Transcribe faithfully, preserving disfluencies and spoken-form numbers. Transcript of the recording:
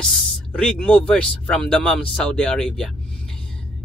Rig Movers from Dammam, Saudi Arabia.